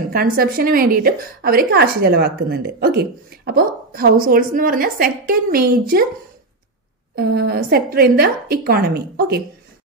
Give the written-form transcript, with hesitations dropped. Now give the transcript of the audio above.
കൺസപ്ഷന് വേണ്ടിയിട്ടും അവർ കാശ് ചെലവാക്കുന്നുണ്ട്. ഓക്കെ, അപ്പോൾ ഹൗസ് ഹോൾഡ്സ് എന്ന് പറഞ്ഞാൽ second major sector in the economy. Okay.